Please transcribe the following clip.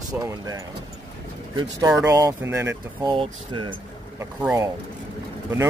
Slowing down. Good start off, and then it defaults to a crawl. But no.